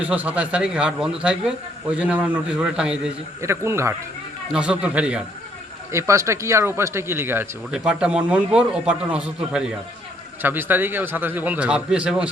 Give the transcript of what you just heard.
27 তারিখে ঘাট বন্ধ থাকবে, ওই জন্য আমরা নোটিশ বোর্ডে টাঙিয়ে দিয়েছি। এটা কোন ঘাট? নসরতপুর ফেরিঘাট। এ পাশটা কি আর ও পাশটা কি লেখা আছে ওটা? এপারটা মনমোহনপুর, ওপারটা নসরতপুর ফেরিঘাট। 26 তারিখে এবং 27 তারিখ বন্ধ থাকবে। 26 এবং